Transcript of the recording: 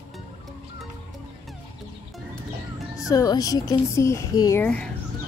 So as you can see here,